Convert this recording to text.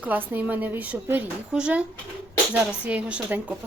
Класний у мене вийшов пиріг уже. Зараз я його швиденько.